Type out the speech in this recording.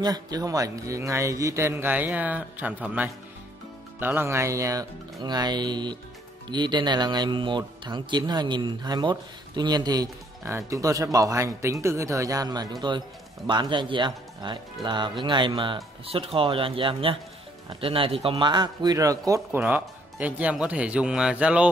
Nhá, chứ không phải ngày ghi trên cái sản phẩm này. Đó là ngày ghi trên này là ngày 1 tháng 9 2021. Tuy nhiên thì chúng tôi sẽ bảo hành tính từ cái thời gian mà chúng tôi bán cho anh chị em. Đấy, là cái ngày mà xuất kho cho anh chị em nhé. Trên này thì có mã QR code của nó, thì anh chị em có thể dùng Zalo.